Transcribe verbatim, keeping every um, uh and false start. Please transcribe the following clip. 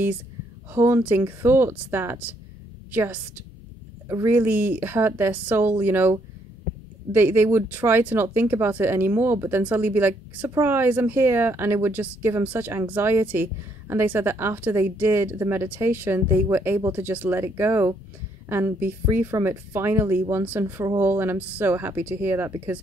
These haunting thoughts that just really hurt their soul, you know. They, they would try to not think about it anymore, but then suddenly be like, surprise, I'm here. And it would just give them such anxiety. And they said that after they did the meditation, they were able to just let it go and be free from it finally, once and for all. And I'm so happy to hear that, because